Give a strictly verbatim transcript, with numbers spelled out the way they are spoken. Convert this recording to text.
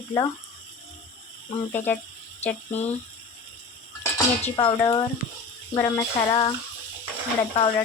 घेतलं. मग त्याच्यात चटणी, मिरची पावडर, गरम मसाला, हळद पावडर.